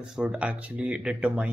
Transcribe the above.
Would actually determine.